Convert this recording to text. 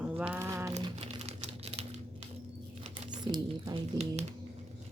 วาน สีอะไรดี